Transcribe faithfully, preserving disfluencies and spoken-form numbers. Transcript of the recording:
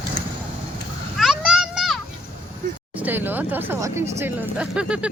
Style ತೋರ್ಸ, walking style ಅಂತ.